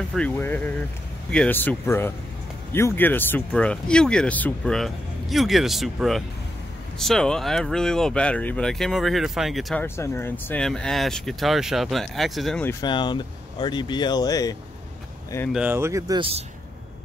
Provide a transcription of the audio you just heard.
Everywhere. You get a Supra. You get a Supra. You get a Supra. You get a Supra. So, I have really low battery, but I came over here to find Guitar Center and Sam Ash Guitar Shop, and I accidentally found RDBLA. And look at this.